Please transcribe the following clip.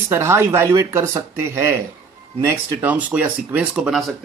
तरह इवैल्यूएट कर सकते हैं नेक्स्ट टर्म्स को या सीक्वेंस को बना सकते।